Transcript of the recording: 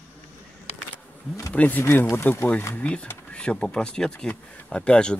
В принципе, вот такой вид. Все по-простецки. Опять же,